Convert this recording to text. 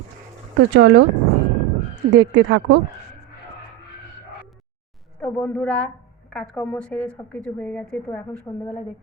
তো চলো দেখতে থাকো। তো বন্ধুরা, কাজকর্ম সেরে সব কিছু হয়ে গেছে। তো এখন সন্ধ্যেবেলা দেখতে।